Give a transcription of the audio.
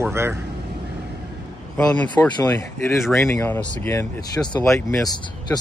Corvair. Well, and unfortunately, it is raining on us again. It's just a light mist, just